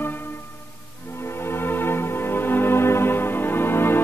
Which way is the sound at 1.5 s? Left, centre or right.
Left.